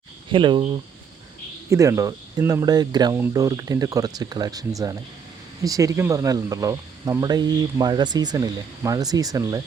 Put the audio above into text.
Hello, ഇത് കണ്ടോ, ഇത് നമ്മുടെ ഗ്രൗണ്ട് ഓർക്കിഡിന്റെ കുറച്ച് കളക്ഷൻസാണ്. ഇത് ശരിക്കും പറഞ്ഞാലുണ്ടല്ലോ, നമ്മുടെ ഈ മഴ സീസണില്ലേ, മഴ സീസണിൽ.